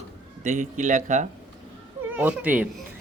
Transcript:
দেখি কি লেখা। অতীত।